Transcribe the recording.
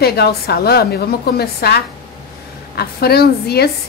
Pegar o salame, vamos começar a franzir assim.